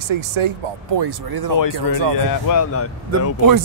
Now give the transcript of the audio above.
Well, boys really, they're not girls, really, yeah. Well, no, the boys.